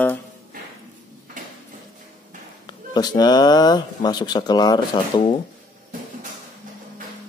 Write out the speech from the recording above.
Plusnya masuk sakelar satu.